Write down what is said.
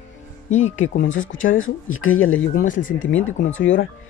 Y que comenzó a escuchar eso y que ella le llegó más el sentimiento y comenzó a llorar.